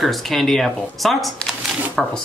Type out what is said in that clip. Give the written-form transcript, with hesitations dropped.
Candy apple. Socks? Purple.